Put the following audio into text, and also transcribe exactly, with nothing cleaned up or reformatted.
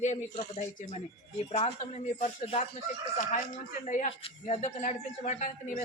మీ కృప దయచేయమని, ఈ ప్రాంతంలో మీ పరిశుద్ధాత్మ శక్తి సహాయం ఉంచండి అయ్యా. మీ వద్దకు నడిపించబడటానికి నీవే.